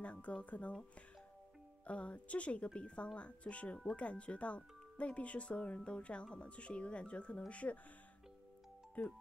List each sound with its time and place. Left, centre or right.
0.0 s speech: left
1.9 s speech: left